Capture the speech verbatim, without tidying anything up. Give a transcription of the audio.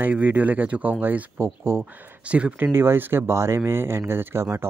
नई वीडियो लेकर चुका हूँ guys Poco C fifteen device के बारे में। एंड गाइस आज का मैं।